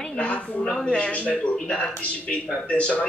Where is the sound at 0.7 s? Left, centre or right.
Centre.